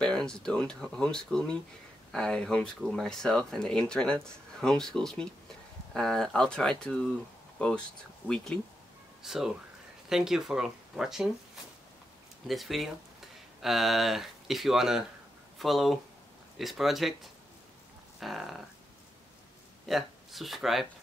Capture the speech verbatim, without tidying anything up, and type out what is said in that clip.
Parents don't homeschool me. I homeschool myself and the internet homeschools me. Uh, I'll try to post weekly. So, thank you for watching this video. Uh, if you wanna follow this project, uh, yeah, subscribe.